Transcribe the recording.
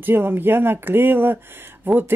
Делом я наклеила вот.